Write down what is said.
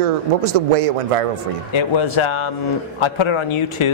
What was the way it went viral for you? It was, I put it on YouTube.